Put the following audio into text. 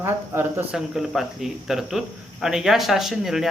अर्थसंकल्पातली तरतूद आणि या शासन निर्णय.